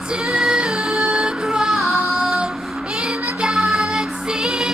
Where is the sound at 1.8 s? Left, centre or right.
Centre.